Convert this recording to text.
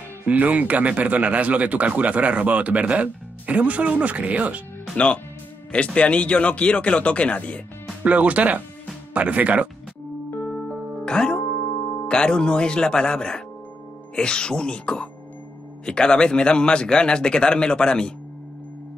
Nunca me perdonarás lo de tu calculadora robot, ¿verdad? Éramos solo unos críos. No, este anillo no quiero que lo toque nadie. Le gustará. Parece caro. ¿Caro? Caro no es la palabra. Es único. Y cada vez me dan más ganas de quedármelo para mí.